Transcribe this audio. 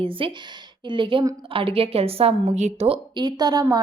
Easy. ಇಲ್ಲಿಗೆ ಅಡುಗೆ ಕೆಲಸ ಮುಗೀತು. ಈ ಥರ.